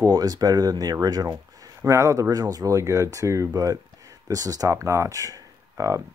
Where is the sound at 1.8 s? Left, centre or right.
Right.